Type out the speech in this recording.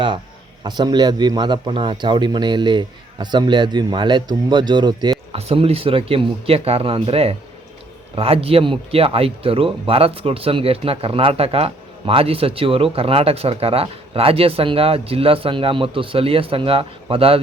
Assembly ಆದ್ವಿ. ಮಾದಪ್ಪನ ಚಾವಡಿ ಮನೆಯಲ್ಲಿ ಅಸೆಂಬ್ಲಿ ಆದ್ವಿ. ಮಳೆ ತುಂಬ ಜೋರು. ಅಸೆಂಬ್ಲಿ ಸುರಕ್ಕೆ ಮುಖ್ಯ ಕಾರಣ ಅಂದರೆ ರಾಜ್ಯ ಮುಖ್ಯ ಆಯುಕ್ತರು, ಭಾರತ್ ಸ್ಕೌಟ್ಸ್ ಅಂಡ್ ಗೈಡ್ಸ್ನ ಕರ್ನಾಟಕ ಮಾಜಿ ಸಚಿವರು, ಕರ್ನಾಟಕ ಸರ್ಕಾರ, ರಾಜ್ಯ ಸಂಘ, ಜಿಲ್ಲಾ ಸಂಘ ಮತ್ತು ಸ್ಥಳೀಯ ಸಂಘ.